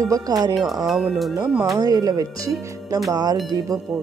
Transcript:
சுபகாரியம் ஆகணும்னா மா இலை வச்சு நம்ம 6 தீபம் போடணும்.